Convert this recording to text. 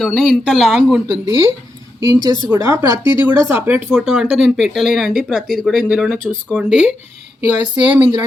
ఇంత లాంగ్ ఉంటుంది ఇంచెస్ కూడా. ప్రతిదీ కూడా సపరేట్ ఫోటో అంటే నేను పెట్టలేనండి, ప్రతిదీ కూడా ఇందులోనే చూసుకోండి. ఇక సేమ్ ఇందులో.